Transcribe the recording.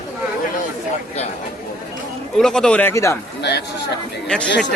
ওগুলো কত করে? একই দাম? না, 160 টাকা। 160।